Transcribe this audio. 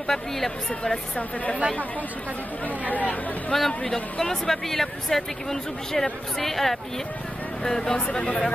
Faut pas plier la poussette, voilà, c'est ça en fait la faille. Par contre, je sais pas du tout comment on va faire. Moi non plus, donc comme on sait pas plier la poussette et qu'ils vont nous obliger à la pousser, à la plier, ben on sait pas quoi faire.